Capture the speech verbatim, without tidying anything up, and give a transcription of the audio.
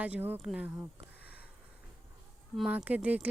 কাজ হোক না হোক, মাকে দেখলে।